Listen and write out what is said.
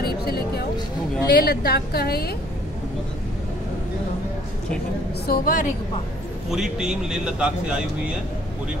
करीब से लेके आओ। लेह लद्दाख का है ये। ठीक है। सोवा रिग्पा। पूरी टीम लेह लद्दाख से आई हुई है, पूरी।